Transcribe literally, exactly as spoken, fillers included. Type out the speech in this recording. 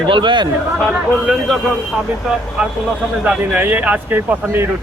বলবেন? স্যার বললেন যখন, আমি তো আর কোনো সময় জানি না, এই আজকে এই প্রথমে এই রুট।